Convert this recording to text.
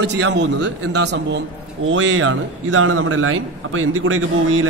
ചെയ്യാൻ പോകുന്നത് എന്താ സംഭവം? OA ആണ്. ഇതാണ് നമ്മുടെ ലൈൻ. അപ്പോൾ എന്തിൽ കൂടെയൊക്കെ പോകും ഈ?